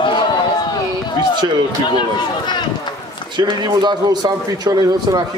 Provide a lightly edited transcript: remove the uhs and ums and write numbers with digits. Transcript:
Vystřelil, ty vole. Tři lidi mu zařvou sám pičo, než ho se nachytá.